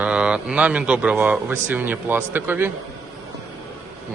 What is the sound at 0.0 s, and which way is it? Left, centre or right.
Speech, centre.